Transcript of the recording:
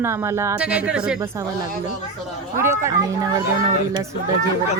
आम्हाला आतमध्ये परत बसावं लागलं आणि नवरदेव नवरीला सुद्धा जेवण.